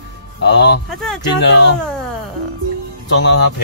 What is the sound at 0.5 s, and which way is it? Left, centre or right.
Speech, left.